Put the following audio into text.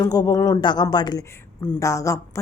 കോപങ്ങളും ഉണ്ടാകാൻ പാടില്ലേ? ഉണ്ടാകാം.